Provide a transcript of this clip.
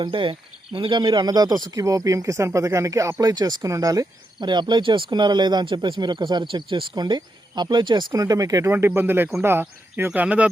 అంటే ముందుగా మీరు అన్నదాత సుఖీభవ పిఎం కిసాన్ పథకానికి అప్లై చేసుకుని ఉండాలి. మరి అప్లై చేసుకున్నారా లేదా అని చెప్పేసి మీరు ఒకసారి చెక్ చేసుకోండి. అప్లై చేసుకుని మీకు ఎటువంటి ఇబ్బంది లేకుండా ఈ యొక్క అన్నదాత.